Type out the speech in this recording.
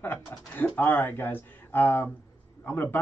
All right, guys. I'm going to